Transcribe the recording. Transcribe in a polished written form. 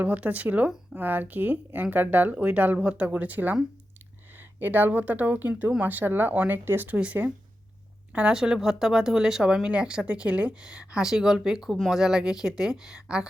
ভর্তা ছিল আর কি, অ্যাঙ্কার ডাল, ওই ডাল ভর্তা করেছিলাম। এই ডাল ভর্তাটাও কিন্তু মাশাআল্লাহ অনেক টেস্ট হয়েছে। আর আসলে ভর্তা ভাত হলে সবাই মিলে একসাথে খেলে হাসি গল্পে খুব মজা লাগে খেতে। আর।